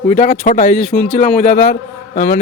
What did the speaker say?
20 টাকা 6টা। এই যে শুনছিলাম ওই দাদার মানে।